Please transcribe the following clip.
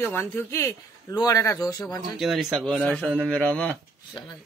भन्थ्यो कि लडेर झोस्यो भन्छ। किन रिसाएको नरिसाउनु मेरो आमा?